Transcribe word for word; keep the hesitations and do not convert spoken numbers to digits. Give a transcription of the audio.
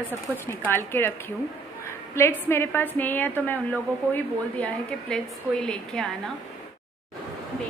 सब कुछ निकाल के रखी हूँ। प्लेट्स मेरे पास नहीं है तो मैं उन लोगों को ही बोल दिया है कि प्लेट्स कोई लेके आना।